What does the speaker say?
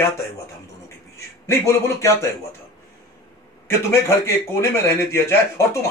क्या तय हुआ था हम दोनों के बीच? नहीं बोलो बोलो, क्या तय हुआ था? कि तुम्हें घर के एक कोने में रहने दिया जाए और तुम।